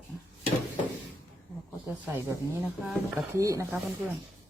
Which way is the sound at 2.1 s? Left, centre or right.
Centre.